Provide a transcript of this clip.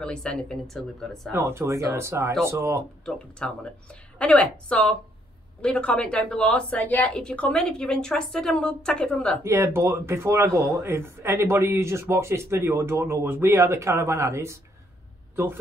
Release anything until we've got a site. No, until we get a site. So don't put the time on it. Anyway, so leave a comment down below. Say yeah, if you come in, if you're interested, and we'll take it from there. Yeah, but before I go, if anybody who just watched this video don't know us, we are the Caravan Addicts. Don't